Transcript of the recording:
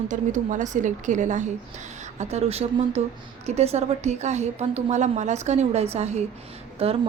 तर मी तुम्हाला सिलेक्ट केलेलं आहे. आता ऋषभ म्हणतो की ते सर्व ठीक आहे, पण तुम्हाला मलाच का निवडायचं आहे? तर.